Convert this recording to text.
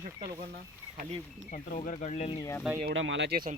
शकता लोकांना खाली संत्र वगैरे गडलेले नाही आहे. आता एवढ्या मालाचे संत्र.